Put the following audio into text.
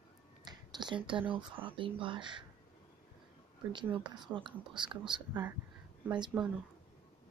Tô tentando falar bem baixo, porque meu pai falou que eu não posso ficar com o celular. Mas, mano.